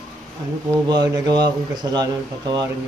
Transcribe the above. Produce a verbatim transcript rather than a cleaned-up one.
Ano po ba ang nagawa kong kasalanan? Patawarin niyo.